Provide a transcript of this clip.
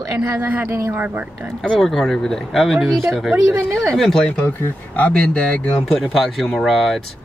And hasn't had any hard work done. I've been working hard every day. I've been doing stuff every day. What have you been doing? I've been playing poker. I've been daggum putting epoxy on my rods.